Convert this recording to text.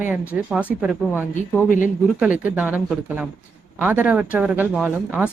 அன்று பாசிப்பருப்பு வாங்கி கோவிலில் குருக்களுக்கு தானம் கொடுக்கலாம். ஆதரவற்றவர்கள் வாழும்.